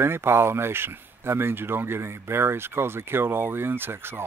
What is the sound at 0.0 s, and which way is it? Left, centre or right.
Speech, right.